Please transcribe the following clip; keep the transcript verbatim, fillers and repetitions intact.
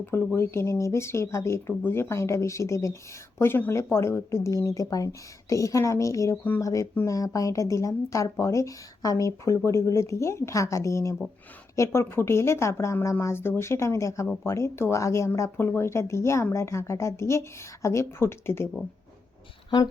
ফুলবড়ি টেনে নেবে সেইভাবে একটু বুঝে পানিটা বেশি দেবেন, প্রয়োজন হলে পরেও একটু দিয়ে নিতে পারেন। তো এখানে আমি এরকমভাবে পানিটা দিলাম, তারপরে আমি ফুলবড়িগুলো দিয়ে ঢাকা দিয়ে নেব। এরপর ফুটে এলে তারপরে আমরা মাছ দেবো, সেটা আমি দেখাবো পরে। তো আগে আমরা ফুলবড়িটা দিয়ে আমরা ঢাকাটা দিয়ে আগে ফুটতে দেবো। আমার।